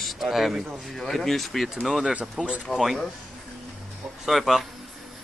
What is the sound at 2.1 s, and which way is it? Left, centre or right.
Speech, right.